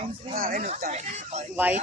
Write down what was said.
White.